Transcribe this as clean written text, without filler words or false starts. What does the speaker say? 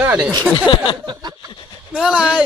เนื้ออะไร?